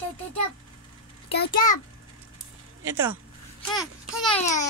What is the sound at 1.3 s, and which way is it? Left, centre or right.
Speech, left.